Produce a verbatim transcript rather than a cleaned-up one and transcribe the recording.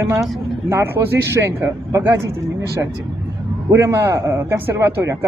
Ուրեմն նարխոզի շենքը, погодите, не мешайте։ Ուրեմն կոնսերվատորիա։